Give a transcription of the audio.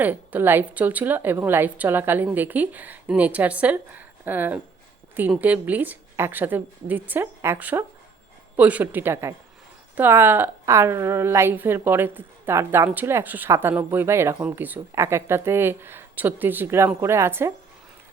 তো লাইভ চলছিল এবং লাইভ চলাকালীন দেখি নেচার্সের তিনটে ব্লিচ একসাথে দিচ্ছে 165 টাকায়। তো আর লাইভের পরে তার দাম ছিল 197 বা এরকম কিছু, এক একটাতে 36 গ্রাম করে আছে।